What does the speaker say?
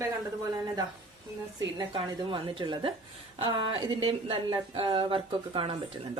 കണ്ടതുപോലെ തന്നെ ഇതാ സീനെക്കാണ് ഇതും വന്നിട്ടുള്ളത്. ഇതിന്റെയും നല്ല വർക്കൊക്കെ കാണാൻ പറ്റുന്നുണ്ട്.